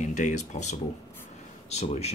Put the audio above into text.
And D as possible solutions.